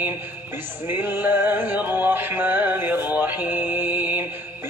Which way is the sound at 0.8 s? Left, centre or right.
Right.